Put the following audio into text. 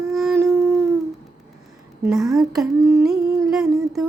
నా కన్నీళ్లను.